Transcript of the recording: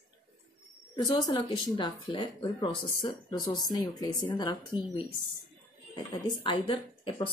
Resource allocation ഗ്രാഫിലെ ഒരു process റിസോഴ്സിനെ utilise ചെയ്യുന്ന there are three ways. That is, either a process.